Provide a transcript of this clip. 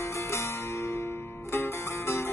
(no speech)